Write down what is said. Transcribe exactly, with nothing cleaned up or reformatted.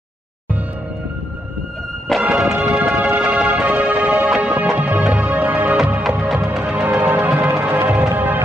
(no speech)